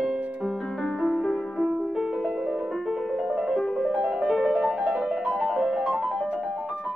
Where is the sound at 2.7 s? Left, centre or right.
Centre.